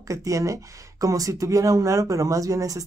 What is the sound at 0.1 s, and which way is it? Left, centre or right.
Speech, right.